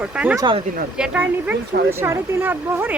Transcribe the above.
তাই না? ফুল 3.5 হাত। যেটাই নেবেন ফুল 3.5 হাত বহর।